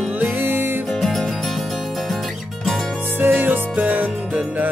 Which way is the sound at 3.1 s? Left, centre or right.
Right.